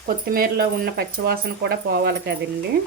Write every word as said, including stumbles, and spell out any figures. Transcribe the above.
కొత్తిమీరలో ఉన్న పచ్చివాసన కూడా పోవాలి కదండి.